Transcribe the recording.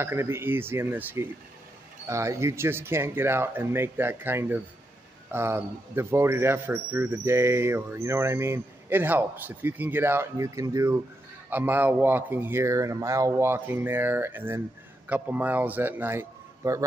Going to be easy in this heat. You just can't get out and make that kind of devoted effort through the day, or you know what I mean? It helps if you can get out and you can do a mile walking here and a mile walking there and then a couple miles at night. But